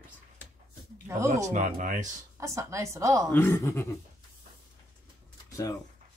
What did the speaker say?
No. Oh, that's not nice. That's not nice at all. So.